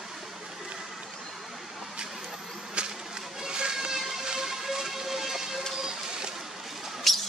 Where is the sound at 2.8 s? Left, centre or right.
Right.